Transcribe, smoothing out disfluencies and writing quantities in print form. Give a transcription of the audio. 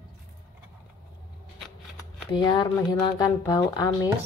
Biar menghilangkan bau amis.